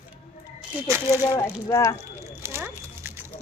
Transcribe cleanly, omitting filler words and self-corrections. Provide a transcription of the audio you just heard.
তুমি কেতিয়া যাবা আহিবা?